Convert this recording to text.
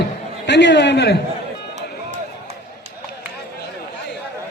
தண்ணி பாரு.